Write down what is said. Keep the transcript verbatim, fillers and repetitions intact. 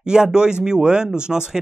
E há dois mil anos nós